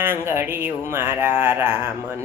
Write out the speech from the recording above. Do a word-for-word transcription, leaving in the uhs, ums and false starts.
આંગળીયું મારા રામને.